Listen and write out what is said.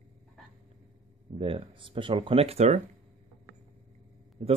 The special connector. It